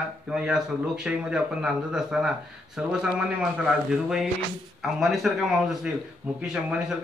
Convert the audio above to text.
किंवा या लोकशाहीमध्ये आपण नांदत असताना सर्वसामान्य माणसाला आज धीरूभाई अंबानीसारखा माणूस असेल, मुकेश अंबानीसारखा.